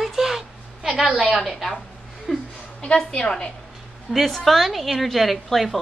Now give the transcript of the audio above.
Look at that. I gotta lay on it now. I gotta sit on it. This fun, energetic, playful